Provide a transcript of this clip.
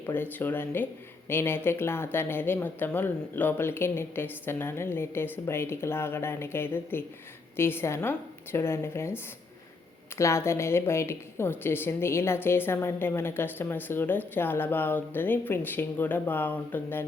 ఇప్పుడు చూడండి, నేనైతే క్లాత్ అనేది మొత్తము లోపలికి నెట్టేస్తున్నాను. నెట్టేసి బయటికి లాగడానికి అయితే తీసాను. చూడండి ఫ్రెండ్స్, క్లాత్ అనేది బయటికి వచ్చేసింది. ఇలా చేసామంటే మన కస్టమర్స్ కూడా చాలా బాగుంటుంది, ఫినిషింగ్ కూడా బాగుంటుందండి.